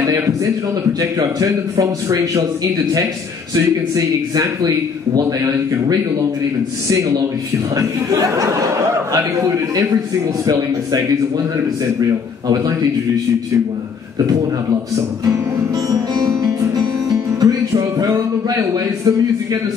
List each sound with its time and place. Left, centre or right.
1.2 s a man's voice: right
7.7 s a man's voice: right
15.9 s music: right
18.1 s a man's voice: right